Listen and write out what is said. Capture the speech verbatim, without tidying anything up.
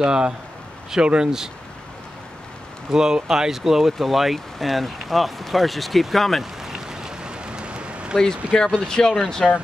Uh, children's glow, eyes glow with the light, and oh, the cars just keep coming. Please be careful of the children, sir.